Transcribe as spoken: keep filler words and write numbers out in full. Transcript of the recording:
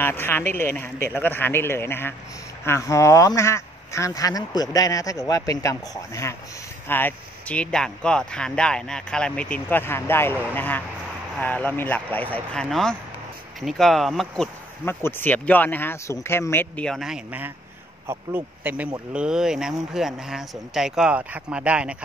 ทานได้เลยนะฮะเด็ดแล้วก็ทานได้เลยนะฮะ หอมนะฮะทานทานทั้งเปลือกได้นะถ้าเกิดว่าเป็นกำขอนะฮะ จีด่างก็ทานได้นะคาราเมตินก็ทานได้เลยนะฮะ เรามีหลากหลายสายพันธุ์เนาะ อันนี้ก็มะกุดมะกุดเสียบยอดนะฮะสูงแค่เม็ดเดียวนะฮะเห็นไหมฮะ ออกลูกเต็มไปหมดเลยนะเพื่อนๆนะฮะสนใจก็ทักมาได้นะครับ